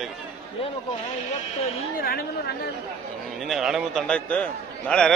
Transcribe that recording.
ನಿನ್ನೆ ರಾಣೆಬೆನ್ನೂರು ತಂಡ ಇತ್ತು, ನಾಳೆ.